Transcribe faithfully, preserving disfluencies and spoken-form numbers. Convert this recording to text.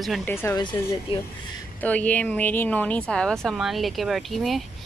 घंटे सर्विसेज देती हो। तो ये मेरी नोनी साहिबा सामान लेके बैठी हुई है।